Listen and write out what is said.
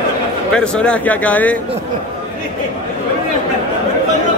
Personaje acá, ¿eh?